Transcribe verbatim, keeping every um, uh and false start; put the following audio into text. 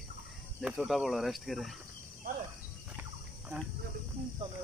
ये छोटा बड़ा रेस्ट कर रहे हैं।